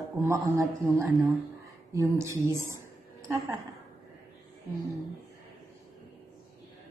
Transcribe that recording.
Umaangat yung ano, yung cheese.